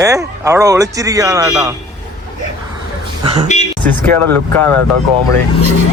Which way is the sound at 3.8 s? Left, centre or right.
Centre.